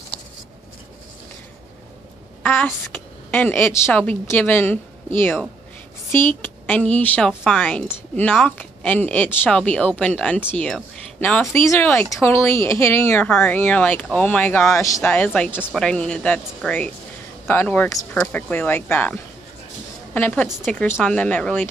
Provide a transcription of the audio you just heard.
Ask and it shall be given you. Seek and ye shall find. Knock and it shall be opened unto you. Now, if these are like totally hitting your heart and you're like, oh my gosh, that is like just what I needed. That's great. God works perfectly like that. And I put stickers on them. It really